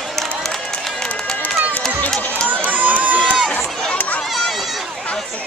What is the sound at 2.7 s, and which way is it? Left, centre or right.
Run, right.